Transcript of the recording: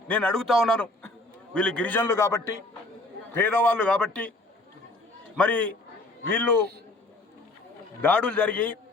నేను అడుగుతా ఉన్నాను, వీళ్ళు గిరిజనులు కాబట్టి, పేదవాళ్ళు కాబట్టి, మరి వీళ్ళు దాడులు జరిగి.